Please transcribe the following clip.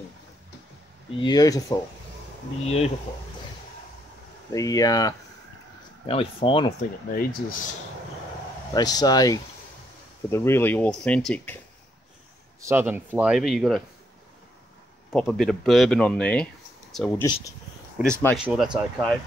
Beautiful, beautiful. The only final thing it needs is, they say, for the really authentic southern flavour, you've got to pop a bit of bourbon on there. So we'll just make sure that's okay.